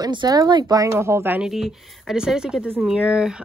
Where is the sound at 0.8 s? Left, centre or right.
Right.